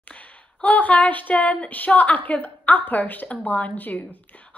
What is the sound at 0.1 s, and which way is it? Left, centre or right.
A woman's voice, left.